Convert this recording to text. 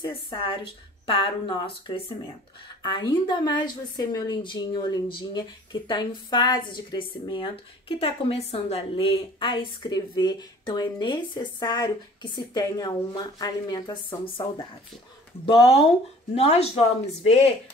Necessários para o nosso crescimento. Ainda mais você, meu lindinho ou lindinha, que está em fase de crescimento, que está começando a ler, a escrever. Então, é necessário que se tenha uma alimentação saudável. Bom, nós vamos ver.